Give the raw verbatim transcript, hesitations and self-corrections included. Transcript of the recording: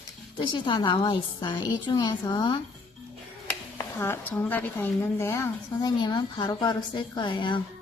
뜻이 다 나와 있어요. 이 중에서 다 정답이 다 있는데요. 선생님은 바로바로 쓸 거예요.